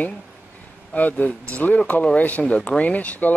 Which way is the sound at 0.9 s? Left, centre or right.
Left.